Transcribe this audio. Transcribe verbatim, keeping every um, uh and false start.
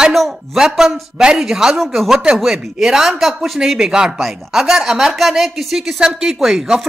Weapons, बहरी जहाजों के होते हुए भी ईरान का कुछ नहीं बिगाड़ पाएगा। अगर अमेरिका ने किसी किस्म की कोई गफलत।